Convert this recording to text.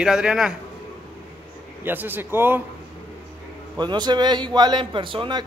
Mira, Adriana, ya se secó. Pues no se ve igual en persona.